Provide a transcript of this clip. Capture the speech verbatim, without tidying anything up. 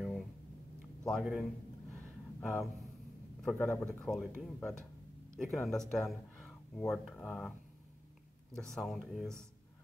You plug it in, um, forget about the quality, but you can understand what uh, the sound is.